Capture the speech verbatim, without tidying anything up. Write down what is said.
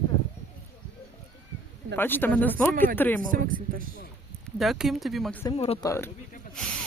Бачите, мене знов підтримали. Все, Максим теж. Дякуємо тобі, Максим Воротар.